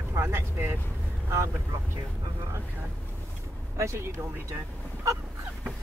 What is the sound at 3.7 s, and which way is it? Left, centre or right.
Speech, right.